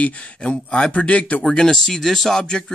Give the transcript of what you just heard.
And I predict that we're going to see this object.